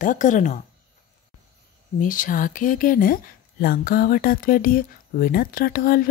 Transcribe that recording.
කරනවා. මේ ශාකය ගැන ලංකාවටත් වැඩිය වෙනත් රටවල්.